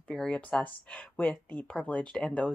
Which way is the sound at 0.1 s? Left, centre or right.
Centre.